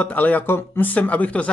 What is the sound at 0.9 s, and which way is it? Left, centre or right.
Speech, left.